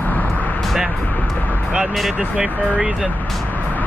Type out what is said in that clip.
Nah, God made it this way for a reason.